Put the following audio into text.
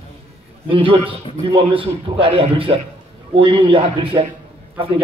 Min joddi, mbimomi Messoud, pourquoi aɗa yaha Bruxelles? O wi min yaha Bruxelles parce que.